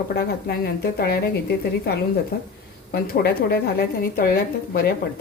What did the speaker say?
कपडा घातला आणि नंतर तळायला घेते तरी चालून जातात, पण थोड्या थोड्या झाल्या आणि तळल्या तर बऱ्या पडतात.